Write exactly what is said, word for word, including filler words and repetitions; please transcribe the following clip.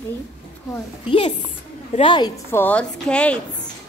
Four. Yes, ride four skates.